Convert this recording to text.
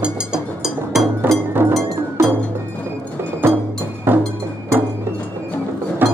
(no speech)